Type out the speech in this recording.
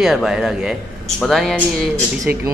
यार बाहर आ गया है, पता नहीं यार ये अभी से क्यों।